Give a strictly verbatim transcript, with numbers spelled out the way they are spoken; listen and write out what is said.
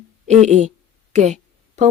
အေးအေးကဲ။